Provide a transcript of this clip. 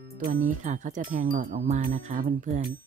ตัวนี้ค่ะเขาจะแทงหลอดออกมานะคะเพื่อนๆ